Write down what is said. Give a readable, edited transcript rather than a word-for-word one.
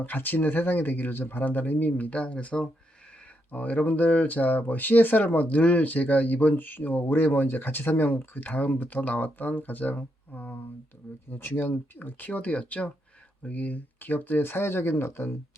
가치 있는 세상이 되기를 좀 바란다는 의미입니다. 그래서 여러분들 자, 뭐 CSR을 뭐 늘 제가 이번 주, 올해 뭐 이제 가치 사명 그 다음부터 나왔던 가장 또 굉장히 중요한 키워드였죠. 여기 기업들의 사회적인 어떤